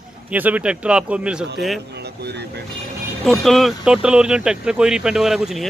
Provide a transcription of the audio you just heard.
ये सभी ट्रैक्टर आपको मिल सकते हैं। Total original tractor, कोई रिपेंट वगैरह कुछ नहीं है।